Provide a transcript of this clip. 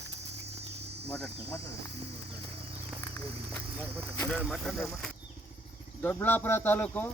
Doddaballapura taluk.